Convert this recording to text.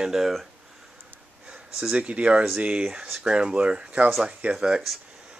Suzuki DRZ, Scrambler, Kawasaki KFX.